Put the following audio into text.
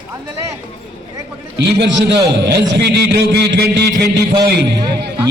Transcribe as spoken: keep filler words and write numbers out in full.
ಈ ವರ್ಷದ S P T Trophy twenty twenty five.